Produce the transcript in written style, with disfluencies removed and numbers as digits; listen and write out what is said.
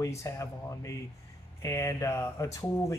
Always have on me, and a tool that